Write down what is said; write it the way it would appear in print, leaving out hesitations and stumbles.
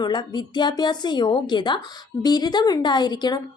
വിദ്യാഭ്യാസ യോഗ്യത ബിരുദമുണ്ടായിരിക്കണം.